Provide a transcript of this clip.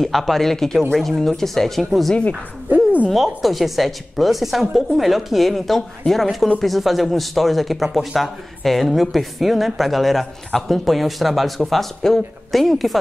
Aparelho aqui que é o Redmi Note 7. Inclusive o Moto G7 Plus sai um pouco melhor que ele. Então, geralmente quando eu preciso fazer alguns stories aqui para postar no meu perfil, né, pra galera acompanhar os trabalhos que eu faço, eu tenho que